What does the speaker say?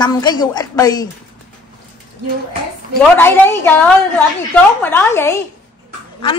Năm cái USB. USB. Vô đây đi, trời ơi, làm gì trốn mà đó vậy? Anh.